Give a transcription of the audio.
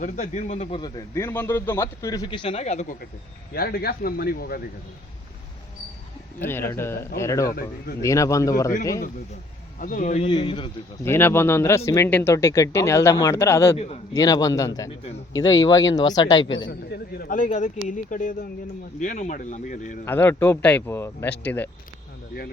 ಅದರಿಂದ ದೀನ್ ಬಂದು ಬರ್ತೈತೆ. ದೀನ್ ಬಂದ್ರದ್ದು ಮತ್ತೆ ಪ್ಯೂರಿಫಿಕೇಶನ್ ಆಗಿ ಅದಕ್ಕೆ ಹೋಗೈತೆ. ಎರಡು ಗ್ಯಾಸ್ ನಮ್ಮ ಮನೆಗೆ ಹೋಗೋದು ಈಗ ಅದು. ಎರಡು ಎರಡು ದೀನ ಬಂದು ಬರ್ತೈತಿ. ಅದು ಈ ಇದ್ರದ್ದು ಇದು. ದೀನ ಬಂದು ಅಂದ್ರೆ ಸಿಮೆಂಟಿನ ತೊಟ್ಟಿ ಕಟ್ಟಿ ನೆಲದ ಮಾಡ್ತಾರೆ, ಅದು ದೀನ ಬಂದು ಅಂತ. ಇದು ಇವಾಗಿಂದ ಹೊಸ ಟೈಪ್ ಇದೆ. ಅಲ್ಲ, ಈಗ ಅದಕ್ಕೆ ಇಲಿ ಕಡಿಯೋದು ಹಂಗೇನು? ಏನು ಮಾಡಿಲ್ಲ ನಮಗೇನು ಏನು. ಅದು tube type best ಇದೆ. ಏನು.